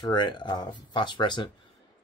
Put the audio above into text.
phosphorescent.